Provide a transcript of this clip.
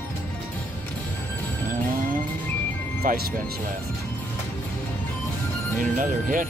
5 spins left. Need another hit.